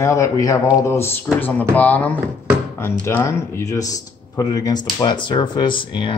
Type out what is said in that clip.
Now that we have all those screws on the bottom undone, you just put it against the flat surface and